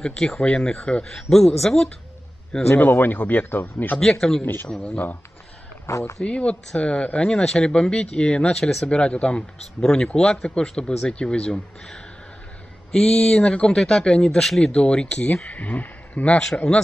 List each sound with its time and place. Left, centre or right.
0.0 s speech: centre
2.8 s speech: left
4.0 s speech: centre
4.4 s speech: left
4.6 s speech: centre
5.9 s speech: left
6.2 s speech: left
8.8 s speech: centre
16.5 s speech: centre